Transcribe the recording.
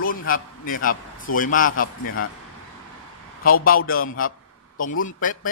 รุ่นครับนี่ครับ สวยมากครับเนี่ยฮะ เขาเบ้าเดิมครับ ตรงรุ่นเป๊ะ